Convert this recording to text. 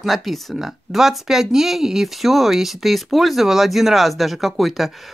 Написано. 25 дней, и все, если ты использовал один раз даже какой-то.